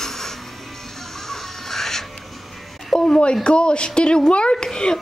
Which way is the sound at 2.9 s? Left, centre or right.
Centre.